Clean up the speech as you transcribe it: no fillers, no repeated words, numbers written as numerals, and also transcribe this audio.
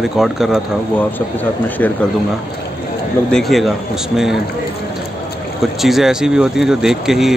Record कर रहा था वो आप सबके साथ मैं शेयर कर दूंगा, आप लोग देखिएगा। उसमें कुछ चीज़ें ऐसी भी होती हैं जो देख के ही।